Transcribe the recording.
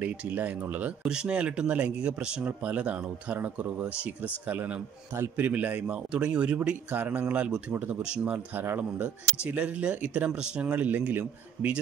Date ഇല്ല എന്നുള്ളത്. പുരുഷനെ അലട്ടുന്ന ലൈംഗിക പ്രശ്നങ്ങൾ പലതാണ്. ഉദ്ധാരണക്കുറവ്, ശീഘ്രസ്ഖലനം, താല്പര്യമില്ലായ്മ തുടങ്ങി ഒരുപിടി കാരണങ്ങളാൽ ബുദ്ധിമുട്ടുന്ന പുരുഷന്മാർ ധാരാളമുണ്ട്. ചിലരിൽ ഇത്തരം പ്രശ്നങ്ങളില്ലെങ്കിലും ബീജ